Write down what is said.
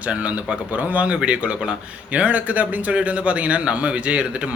Channel வந்து பார்க்க போகிறோம். வாங்க வீடியோக்குள்ள போகலாம். என்ன நடக்குது அப்படின்னு சொல்லிட்டு வந்து பார்த்தீங்கன்னா, நம்ம விஜய் இருந்துட்டு.